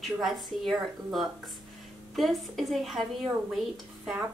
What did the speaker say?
Dressier looks. This is a heavier weight fabric.